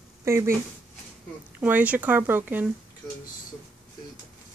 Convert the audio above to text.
Baby, why is your car broken? Because it.